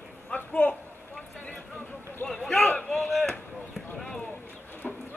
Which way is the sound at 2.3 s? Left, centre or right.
Centre.